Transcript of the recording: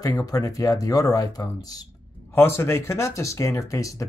Fingerprint if you have the older iPhones. Also, they couldn't have to scan your face at the